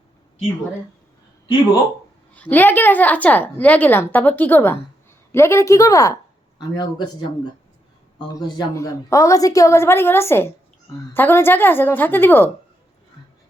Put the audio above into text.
কি বল? কি বল? লিয়া গেলে, আচ্ছা লিয়া গেলাম, তারপর কি করবা? লিয়া গেলে কি করবা? আমি অগো কাছে যামুগা, অগো কাছে যামুগা আমি। ও কাছে কি, ও কাছে বাড়ি ঘর আছে, থাকানোর জায়গা আছে, তোমার থাকতে দিব?